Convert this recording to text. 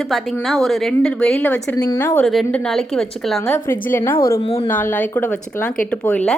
பார்த்திங்கன்னா ஒரு 2 வெளியில் வச்சுருந்திங்கன்னா ஒரு 2 நாளைக்கு வச்சுக்கலாங்க. ஃப்ரிட்ஜில்னா ஒரு 3-4 நாளைக்கு கூட வச்சுக்கலாம், கெட்டு போயிடல.